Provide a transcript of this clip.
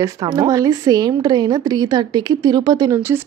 చేస్తాము. మళ్ళీ same train 3:30కి Tirupati నుంచి.